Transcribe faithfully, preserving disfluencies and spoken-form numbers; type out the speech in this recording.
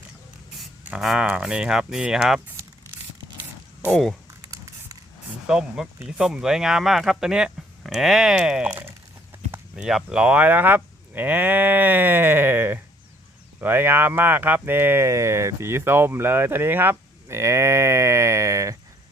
อ้าวนี่ครับนี่ครับ โอ้ สีส้มครับสีส้มสวยงามมากครับตัวนี้นี่ เรียบร้อยแล้วครับนี่ สวยงามมากครับนี่ สีส้มเลยตัวนี้ครับนี่